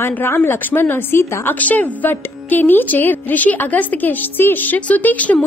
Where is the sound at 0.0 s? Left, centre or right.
Left.